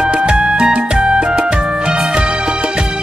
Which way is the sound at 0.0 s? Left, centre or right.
Right.